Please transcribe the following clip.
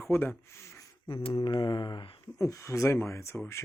Ходить, ну, займається, в общем.